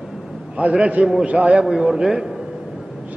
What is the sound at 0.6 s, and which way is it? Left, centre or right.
A man's voice, right.